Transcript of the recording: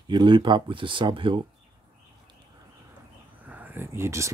You loop up with the subhilt. You just